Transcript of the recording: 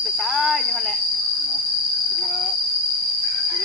ໄປໃສຢູ່ຫັ້ນແຫຼະ.